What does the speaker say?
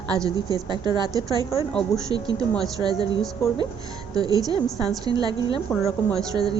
আর যদি ফেস প্যাকটা রাতে ট্রাই করেন অবশ্যই কিন্তু ময়েশ্চারাইজার ইউজ করবেন। তো এই যে আমি সানস্ক্রিন লাগিয়ে নিলাম, কোনো রকম ময়েশ্চারাইজার।